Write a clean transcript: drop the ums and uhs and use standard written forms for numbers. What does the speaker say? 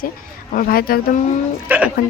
আমার ভাই তো একদম ওখান।